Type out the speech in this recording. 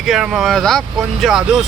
கிழமை தான் கொஞ்சம், அதுவும்.